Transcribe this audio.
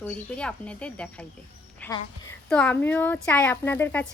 তৈরি করে আপনাদের দেখাইবে। হ্যাঁ, তো আমিও চাই আপনাদের কাছে।